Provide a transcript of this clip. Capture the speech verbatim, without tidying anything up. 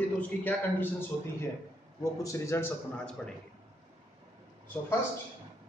तो उसकी क्या कंडीशंस होती है, वो कुछ रिजल्ट्स अपन आज पढ़ेंगे। So first.